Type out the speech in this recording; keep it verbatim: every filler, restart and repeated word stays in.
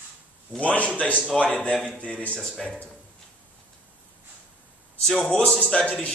O anjo da história deve ter esse aspecto. Seu rosto está dirigido.